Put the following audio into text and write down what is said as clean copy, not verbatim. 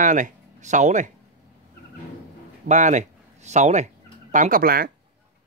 Này, 6 này, 3 này, 6 này, 8 cặp lá.